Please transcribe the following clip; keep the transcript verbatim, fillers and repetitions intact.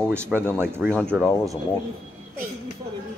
Always spending like three hundred dollars or more. Wait.